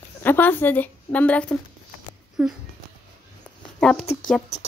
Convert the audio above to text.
Yaparsın hadi. Ben bıraktım. Hı. Yaptık yaptık.